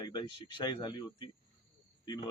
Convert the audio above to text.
एकदा ही शिक्षाही झाली होती. 3.